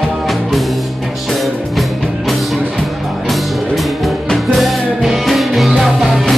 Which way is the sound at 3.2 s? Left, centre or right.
Centre.